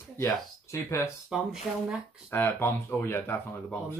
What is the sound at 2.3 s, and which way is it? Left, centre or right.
Speech, left.